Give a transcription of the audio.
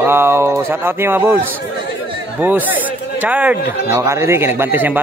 Wow, shout out niyo mga boss. Boss Chard. Nakakari di kay nagbantay siyang.